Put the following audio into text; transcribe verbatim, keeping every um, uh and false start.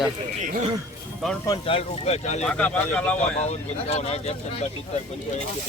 ત્રણસો ને ચાલીસ રૂપિયા, ચાલીસ, બેતાલીસ, પચાસ, બાવન, પંચાવન, સાઠ, એકસઠ, બાસઠ, સિત્તેર, પંચોતેર, એંસી.